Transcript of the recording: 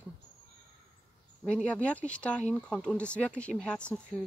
Wenn ihr wirklich dahin kommt und es wirklich im Herzen fühlt.